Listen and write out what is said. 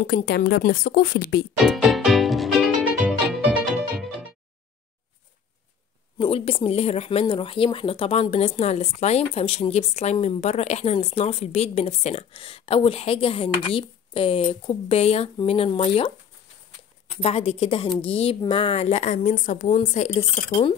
ممكن تعملوها بنفسكم في البيت. نقول بسم الله الرحمن الرحيم. وإحنا طبعا بنصنع السلايم، فمش هنجيب سلايم من بره، إحنا هنصنعه في البيت بنفسنا. أول حاجة هنجيب كوباية من المية، بعد كده هنجيب معلقة من صابون سائل الصحون.